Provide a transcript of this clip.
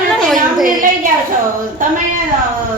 અમને લઈ જાવ છો તમે.